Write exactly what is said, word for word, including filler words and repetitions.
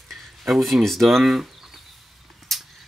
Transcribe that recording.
Everything is done.